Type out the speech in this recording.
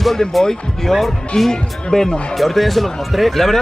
Golden Boy, Dior y Venom, que ahorita ya se los mostré. La verdad